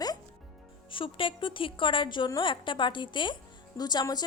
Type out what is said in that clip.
স্যুপটা একটু ঠিক করার জন্য একটা বাটিতে 2 চামচের।